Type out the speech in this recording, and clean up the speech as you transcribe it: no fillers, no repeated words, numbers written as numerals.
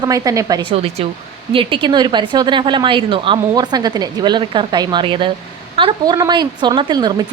തന്നെ പരിശോധിച്ചു. ഞെട്ടിക്കുന്ന ഒരു പരിശോധനാ ഫലമായിരുന്നു ആ മൂവർ സംഘത്തിന് ജുവലറിക്കാർ കൈമാറിയത്. അത് പൂർണ്ണമായും സ്വർണത്തിൽ നിർമ്മിച്ചു.